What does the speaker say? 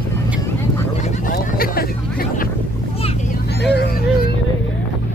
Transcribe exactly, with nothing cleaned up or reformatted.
Are we gonna all hold on to each other?